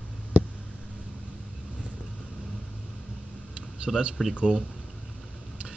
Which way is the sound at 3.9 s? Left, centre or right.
Centre.